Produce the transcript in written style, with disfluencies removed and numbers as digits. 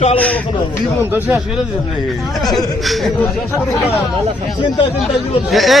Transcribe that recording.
জীবন তো শেষ করে দিয়েছে। চিন্তা চিন্তা জীবন।